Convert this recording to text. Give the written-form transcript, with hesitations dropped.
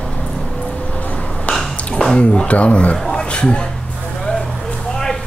Ooh, down on that. Gee.